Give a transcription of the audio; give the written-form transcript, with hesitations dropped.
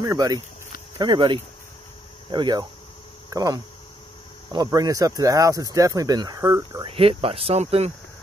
Come here, buddy. Come here, buddy. There we go. Come on. I'm gonna bring this up to the house. It's definitely been hurt or hit by something.